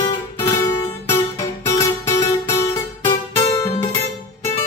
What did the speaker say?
(no speech)